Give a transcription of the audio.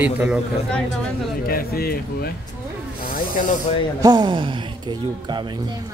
Loco. Que sí, jugué. Ay, que no fue ella. Ay, qué yuca, ven.